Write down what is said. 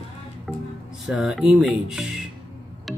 Sa image.